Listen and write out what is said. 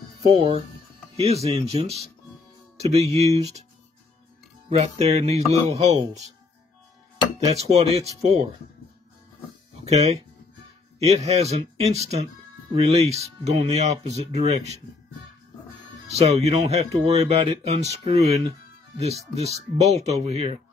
for his engines to be used right there in these little holes. That's what it's for. Okay? It has an instant release going the opposite direction. So you don't have to worry about it unscrewing this bolt over here.